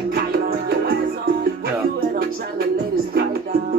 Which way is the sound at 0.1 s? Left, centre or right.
Right.